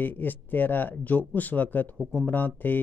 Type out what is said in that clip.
इस तरह जो उस वक़्त हुक्मरान थे।